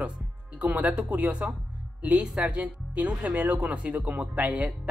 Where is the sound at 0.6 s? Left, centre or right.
Right.